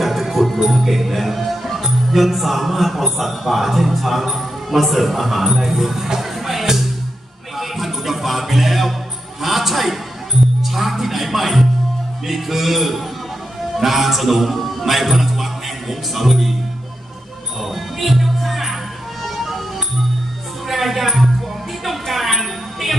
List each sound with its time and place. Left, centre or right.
0.0 s music: centre
0.7 s speech: centre
6.0 s music: centre
7.5 s a sound: centre
9.4 s music: centre
10.6 s a man's voice: centre
17.6 s music: centre
20.6 s music: centre
22.1 s a sound: centre